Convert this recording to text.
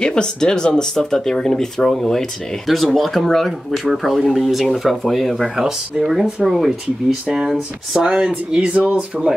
Gave us dibs on the stuff that they were going to be throwing away today. There's a welcome rug, which we're probably going to be using in the front foyer of our house. They were going to throw away TV stands, signs, easels for my